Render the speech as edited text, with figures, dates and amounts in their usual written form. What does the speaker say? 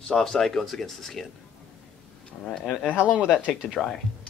Soft side goes against the skin. All right, and how long will that take to dry?